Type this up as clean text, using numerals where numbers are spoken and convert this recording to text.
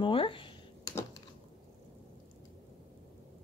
More.